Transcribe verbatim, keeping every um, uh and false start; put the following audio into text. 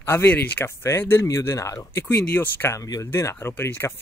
Avere il caffè del mio denaro, e quindi io scambio il denaro per il caffè.